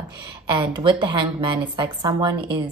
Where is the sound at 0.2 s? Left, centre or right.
Centre.